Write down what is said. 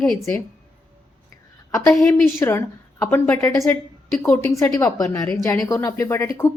घ्यायचे. आता हे मिश्रण आपण बटाट्यासाठी कोटिंगसाठी वापरणार आहे, जेणेकरून आपले बटाटे खूप